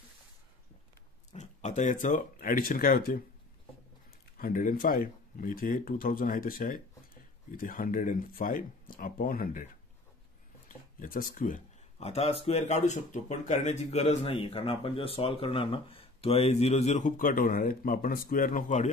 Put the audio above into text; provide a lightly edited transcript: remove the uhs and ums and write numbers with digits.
आता याचं ॲडिशन काय होते? 105. मग इथे 2000 आहे तसे आहे, इथे 105 अपॉन 100 याचा स्क्वेअर. आता स्क्वेअर काढू शकतो, पण करण्याची गरज नाही, कारण आपण जेव्हा सॉल्व्ह करणार ना, तेव्हा हे झिरो झिरो खूप कट होणार आहेत. मग आपण स्क्वेअर नको काढूया.